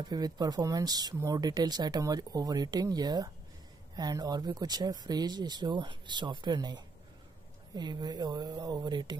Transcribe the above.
With performance, more details, item was overheating, yeah, and और भी कुछ है, fridge issue, software नहीं, ओवर हीटिंग।